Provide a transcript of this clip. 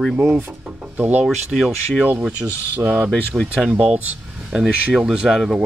Remove the lower steel shield, which is basically 10 bolts, and the shield is out of the way.